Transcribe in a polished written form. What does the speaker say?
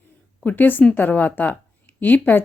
కుట్టేసిన తర్వాత ఈ ప్యాచ్.